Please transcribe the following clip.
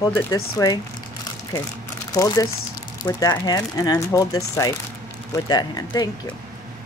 Hold it this way. Okay, hold this with that hand and then hold this side with that hand. Thank you.